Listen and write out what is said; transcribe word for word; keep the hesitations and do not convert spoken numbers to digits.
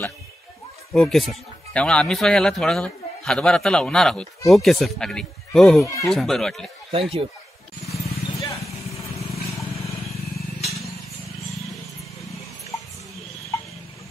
Okay sir. त्यामुळे आम्ही सुद्धा याला थोडासा हातभार आता लावणार आहोत. Okay sir. अगदी. हो हो. खूप बरं वाटलं. Thank you.